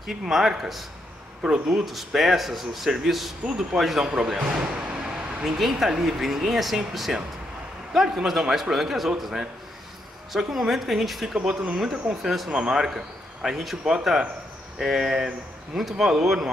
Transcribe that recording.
Que marcas, produtos, peças, os serviços, tudo pode dar um problema. Ninguém está livre, ninguém é 100%. Claro que umas dão mais problema que as outras, né? Só que o momento que a gente fica botando muita confiança numa marca, a gente bota muito valor numa